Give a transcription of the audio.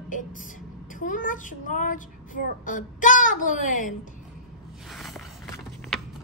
It's too much large for a goblin.